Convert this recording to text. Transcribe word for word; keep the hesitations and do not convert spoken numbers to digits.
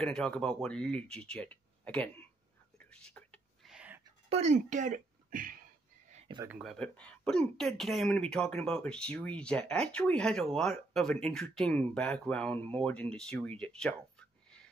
Gonna talk about what it is just yet. Again, a little secret. But instead, if I can grab it, but instead today I'm gonna be talking about a series that actually has a lot of an interesting background more than the series itself.